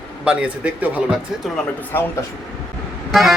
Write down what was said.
বানিয়েছে, দেখতেও ভালো লাগছে। চলুন আমরা একটু সাউন্ডটা শুনি।